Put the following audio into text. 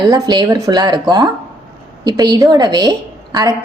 நல்லா ஃப்ளேவர்ஃபுல்லாக இருக்கும். இப்போ இதோடவே அரை